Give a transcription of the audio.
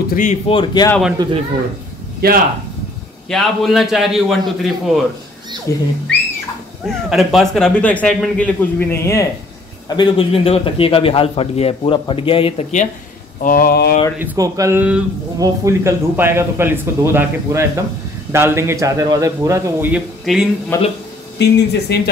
3 4 क्या 1 2 3 4 क्या क्या बोलना चाह रही हो? 1 2 3 4। अरे बस कर, अभी तो एक्साइटमेंट के लिए कुछ भी नहीं है, अभी तो कुछ भी नहीं। देखो तकिए का भी हाल फट गया है, पूरा फट गया है ये तकिया। और इसको कल वो फुल कल धूप आएगा तो कल इसको धो धा के पूरा एकदम डाल देंगे चादर वादर पूरा, तो वो ये क्लीन, मतलब 3 दिन से सेम।